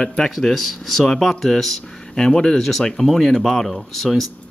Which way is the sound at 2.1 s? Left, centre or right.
Centre.